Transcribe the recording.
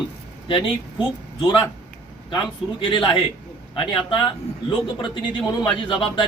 त्यांनी खूप जोरात काम सुरू केलेलं आहे आणि आता लोकप्रतिनिधी म्हणून माझी जबाबदारी.